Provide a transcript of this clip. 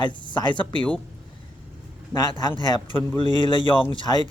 สายสปิว นะทางแถบชลบุรีระยองใช้